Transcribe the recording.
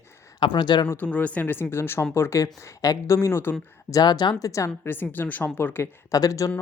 আপনারা যারা নতুন রয়েছেন রেসিং পিজন সম্পর্কে একদমই নতুন, যারা জানতে চান রেসিং পিজন সম্পর্কে, তাদের জন্য।